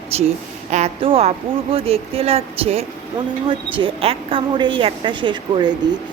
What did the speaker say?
এত অপূর্ব দেখতে লাগছে, মনে হচ্ছে এক কামড়েই একটা শেষ করে দিই।